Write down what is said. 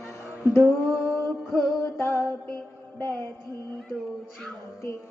দুঃখ তাপে ব্যথিত চিতে।